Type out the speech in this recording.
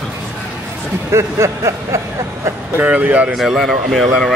Currently out in Atlanta. I mean Atlanta.